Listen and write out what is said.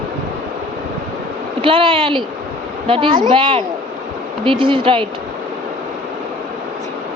ఇట్లా రాయాలి. That is bad, this is right.